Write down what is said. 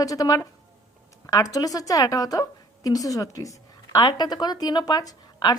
হচ্ছে তোমার 48 হচ্ছে, আর একটা হতো 336। আরেকটাতে কত? 3 ও 5।